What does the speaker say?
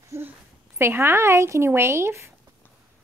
Say hi. Can you wave?